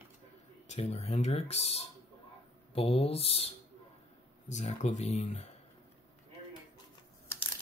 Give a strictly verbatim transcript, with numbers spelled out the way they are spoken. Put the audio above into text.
Taylor Hendricks, Bulls, Zach LaVine.